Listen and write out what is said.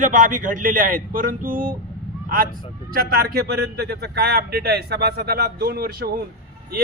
बाबी घडलेल्या आहेत, परंतु आजच्या तारखेपर्यंत त्याचं काय अपडेट आहे? सभासदाला 2 वर्ष होऊन.